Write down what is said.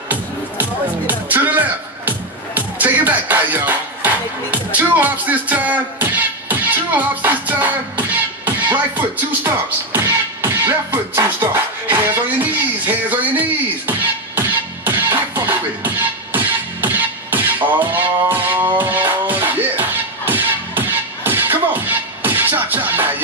To the left. Take it back now, y'all. Two hops this time. Two hops this time. Right foot, two stomps. Left foot, two stomps. Hands on your knees, hands on your knees. Get funky with it. Oh, yeah. Come on. Cha-cha now, y'all.